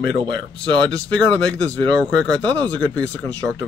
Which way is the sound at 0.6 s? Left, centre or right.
Centre.